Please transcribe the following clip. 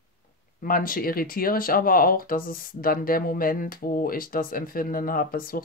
Manche irritiere ich aber auch. Das ist dann der Moment, wo ich das Empfinden habe, es wird